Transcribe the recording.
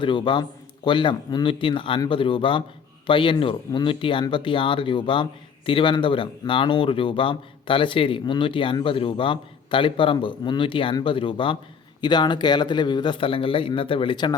രൂപ, കൊല്ലം 350 രൂപ, പയ്യന്നൂർ 356 രൂപ, തിരുവനന്തപുരം 400 രൂപ, തലശ്ശേരി 350 രൂപ, തളിപ്പറമ്പ് 350 രൂപ. ഇതാണ് കേരളത്തിലെ വിവിധ സ്ഥലങ്ങളിലെ ഇന്നത്തെ വെളിച്ചെണ്ണ.